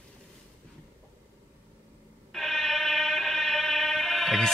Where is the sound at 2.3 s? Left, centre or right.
Centre.